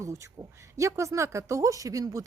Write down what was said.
Каблучку, як ознака того, що він буде.